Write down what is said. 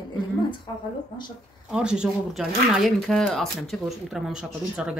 Երևում է հենց խաղալով բան շատ Արժի, ժողովուրդ ջան, ու նաև ինքը ասել եմ, չէ, որ ուլտրամանուշակագույն ճառագայթ։